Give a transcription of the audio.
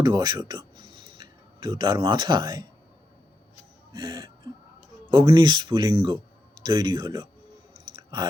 বশত তো তার মাথায় অগ্নিস্ফুলিঙ্গ তৈরি হলো। আর।